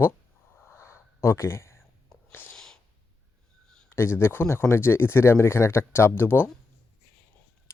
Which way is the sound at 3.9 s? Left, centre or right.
Left.